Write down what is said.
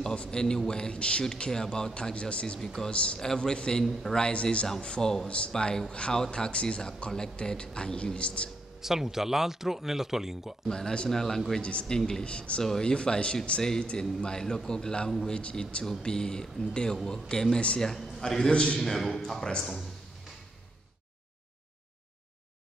Of anywhere should care about tax justice because everything rises and falls by how taxes are collected and used. Saluta l'altro nella tua lingua. My national language is English, so if I should say it in my local language, it will be Ndewo, Ka emesia. Arrivederci Chinedu, a presto.